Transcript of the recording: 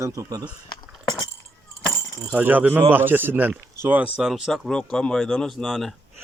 Topladık. Hacı abimin bahçesinden. Soğan, sarımsak, roka, maydanoz, nane.